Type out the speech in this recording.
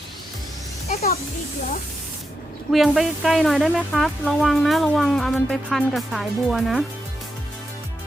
จะตอบอีกเหรอ เวียงไปไกลหน่อยได้ไหมครับ ระวังนะ ระวังเอามันไปพันกับสายบัวนะ